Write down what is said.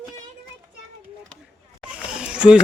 જોઈ.